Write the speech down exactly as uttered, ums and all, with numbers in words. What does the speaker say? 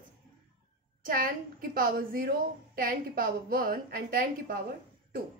Ten की power zero, ten की power one and ten की power to.